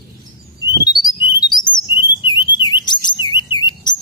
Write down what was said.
(no speech)